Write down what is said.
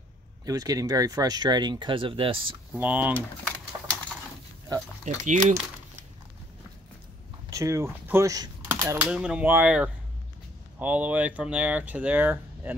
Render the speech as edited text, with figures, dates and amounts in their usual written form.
It was getting very frustrating because of this long, if you to push that aluminum wire all the way from there to there, and